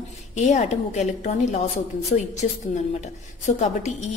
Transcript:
ఏ atom ఒక ఎలక్ట్రాన్ని loss అవుతుంది, so ఇచ్చేస్తుంది అనమాట. సో కాబట్టి ఈ